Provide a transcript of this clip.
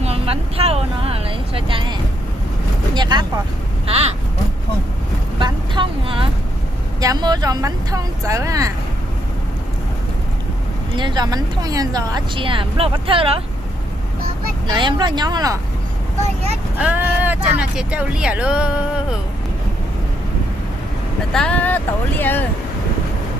Npab thauj no lawv sau cas? Nco qab pom ha? Npab thooj os. Yog muaj zos Npab Thooj txawv a. Yog zos Npab Thooj yog zos dab tsi a? Nplog Pab Thawj los? No yog Nplog nyob los? Cov no ces coj ua liaj lauj. Lawv tab tom ua liaj.